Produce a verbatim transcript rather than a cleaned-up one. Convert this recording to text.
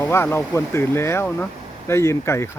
ว่าเราควรตื่นแล้วเนาะได้ยินไก่ขัน